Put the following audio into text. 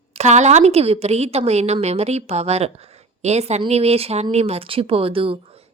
కాలానికి విపరీతమైన memory power. ఏ సన్నివేశాన్ని మర్చిపోదు.